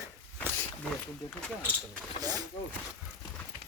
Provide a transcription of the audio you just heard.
બેઠું બેઠું કેમ?